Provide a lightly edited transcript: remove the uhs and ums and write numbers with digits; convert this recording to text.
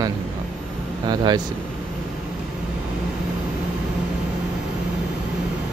很好，他开始。